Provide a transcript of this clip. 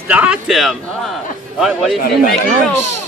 Not him. All right, what do you say? Make it go.